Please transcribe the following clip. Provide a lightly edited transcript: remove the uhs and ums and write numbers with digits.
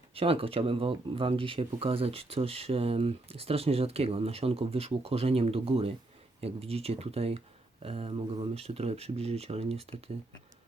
Siemanko, chciałbym Wam dzisiaj pokazać coś strasznie rzadkiego. Nasionko wyszło korzeniem do góry. Jak widzicie tutaj, mogę Wam jeszcze trochę przybliżyć, ale niestety.